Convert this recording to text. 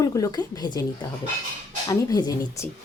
পটলগুলোকে ভেজে নিতে হবে। আমি ভেজে নিচ্ছি।